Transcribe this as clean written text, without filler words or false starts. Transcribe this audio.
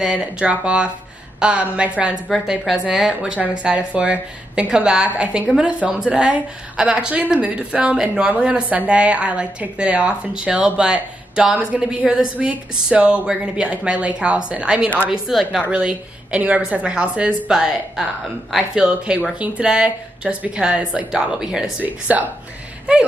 Then drop off my friend's birthday present, which I'm excited for, then come back. I think I'm gonna film today. I'm actually in the mood to film, and normally on a Sunday I like take the day off and chill, but Dom is gonna be here this week, so we're gonna be at like my lake house, and I mean obviously like not really anywhere besides my houses, but I feel okay working today just because like Dom will be here this week. So anyway.